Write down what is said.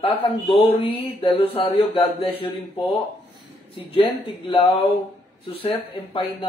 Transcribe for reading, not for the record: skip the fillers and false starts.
Tatang Dory Del Rosario, God bless you rin po. Si Jen Tiglao, Suzette Empaina.